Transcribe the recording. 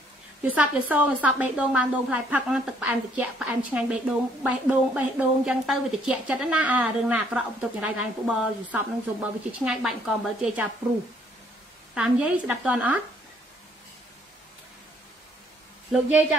យល់សពយល់សងយល់សពបេះដូងបានដូងផ្លែផឹកទឹកផ្អែមត្រជាក់ផ្អែមឆ្ងាញ់បេះដូងបេះដូងបេះដូងអញ្ចឹងទៅវាត្រជាក់ចិត្តណាអារឿងណាអាក្រក់ឧបទ្រពចង្រៃរៃពួកបយល់សពនឹងសូមបវាជាឆ្ងាយបាច់អង្គអំបិលជេចាព្រុសតាមយាយស្ដាប់តន់អត់លោកយាយចា។